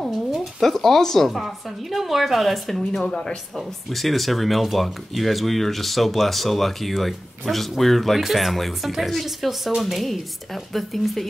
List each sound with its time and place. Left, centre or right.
0.1 s a sound: centre
1.3 s speech: centre
3.1 s speech: centre
3.5 s speech: centre